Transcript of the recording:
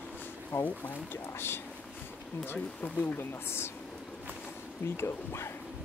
Oh my gosh. Into the wilderness we go.